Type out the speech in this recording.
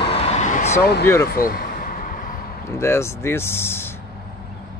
It's so beautiful. There's this.